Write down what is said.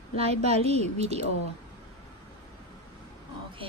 Library Video โอเค